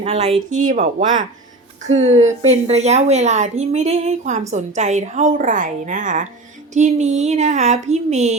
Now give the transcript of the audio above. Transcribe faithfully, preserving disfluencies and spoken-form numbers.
อะไรที่บอกว่า คือเป็นระยะเวลาที่ไม่ได้ให้ความสนใจเท่าไหร่นะคะ ทีนี้นะคะพี่เม